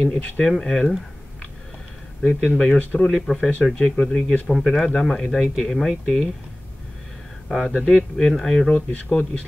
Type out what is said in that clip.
In HTML, written by yours truly, Professor Jake Rodriguez Pomperada, MAED IT MIT. The date when I wrote this code is